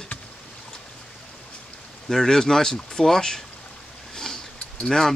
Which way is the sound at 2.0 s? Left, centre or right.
Centre.